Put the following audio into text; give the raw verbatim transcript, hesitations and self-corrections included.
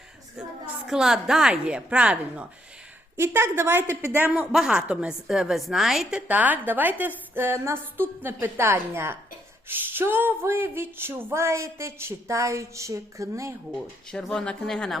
Складає, правильно. І так, давайте підемо. Багато ми, з- е, ви знаєте, так? Давайте е, наступне питання. Що ви відчуваєте, читаючи книгу? Червона книга нам.